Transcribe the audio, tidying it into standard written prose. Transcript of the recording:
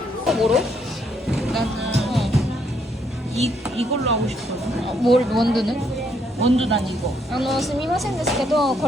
뭐로? 나는 이걸로 하고 싶어. 뭘 원두는? 원두 난 이거. すみませんですけど。